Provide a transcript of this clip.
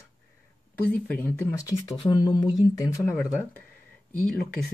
pues diferente, más chistoso, no muy intenso, la verdad. Y lo que